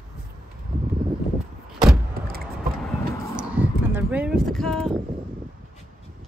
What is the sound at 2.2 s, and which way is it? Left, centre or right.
Vehicle, right.